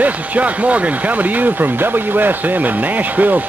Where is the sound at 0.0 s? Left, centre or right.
Right.